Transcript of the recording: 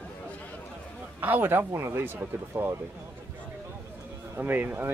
I would have one of these if I could afford it. I mean,